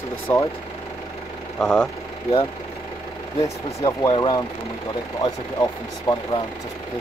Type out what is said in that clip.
To the side. Uh-huh. Yeah. This was the other way around when we got it, but I took it off and spun it round just because.